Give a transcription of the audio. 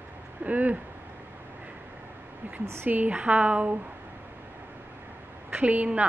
Ooh. You can see how clean that